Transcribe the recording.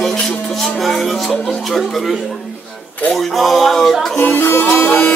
Işıltısında yere saplı bıçakların oynak kalkanları.